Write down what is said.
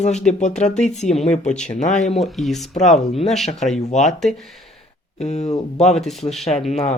Завжди по традиції ми починаємо із правил не шахраювати, бавитись лише на